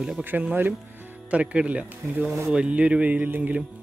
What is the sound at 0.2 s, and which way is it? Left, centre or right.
Speech, right.